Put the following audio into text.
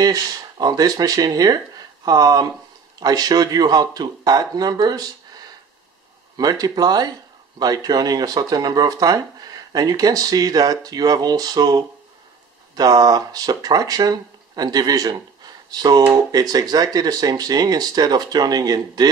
On this machine here, I showed you how to add numbers, multiply by turning a certain number of times, and you can see that you have also the subtraction and division. So it's exactly the same thing. Instead of turning in